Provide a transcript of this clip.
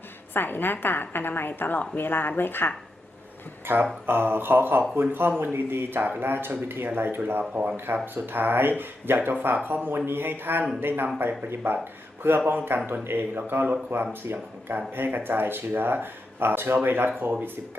ใส่หน้ากากอนามัยตลอดเวลาด้วยค่ะ ครับขอขอบคุณข้อมูลดีๆจากราชวิทยาลัยจุฬาภรณ์ครับ สุดท้ายอยากจะฝากข้อมูลนี้ให้ท่านได้นำไปปฏิบัติ เพื่อป้องกันตนเอง แล้วก็ลดความเสี่ยงของการแพร่กระจายเชื้อไวรัสโควิด